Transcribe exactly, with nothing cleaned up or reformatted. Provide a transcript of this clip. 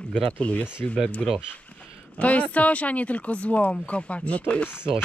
Gratuluję, Silber Grosz. To jest coś, a nie tylko złom kopać. No to jest coś.